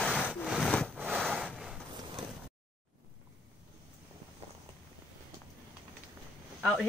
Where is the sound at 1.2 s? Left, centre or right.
Centre.